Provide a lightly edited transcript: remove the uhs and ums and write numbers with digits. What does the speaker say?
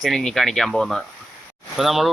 ഇനി കാണിക്കാൻ പോകുന്നത്. അപ്പോൾ നമ്മൾ.